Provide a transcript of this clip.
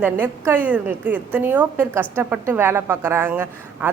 இந்த நெற்கதிர்களுக்கு எத்தனையோ பேர் கஷ்டப்பட்டு வேலை பார்க்குறாங்க.